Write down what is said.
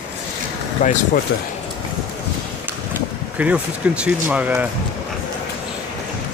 Bij het sporten. Ik weet niet of je het kunt zien, maar.